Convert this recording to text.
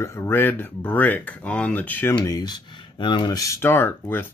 Red brick on the chimneys, and I'm going to start with